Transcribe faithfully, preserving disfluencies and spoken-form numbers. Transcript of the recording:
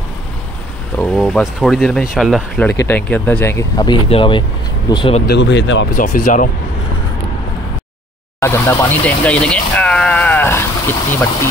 तो बस थोड़ी देर में इंशाल्लाह लड़के टैंक के अंदर जाएंगे। अभी एक जगह पे दूसरे बंदे को भेजने वापस ऑफिस जा रहा हूँ। गंदा पानी टैंक का, ये देखें कितनी मट्टी।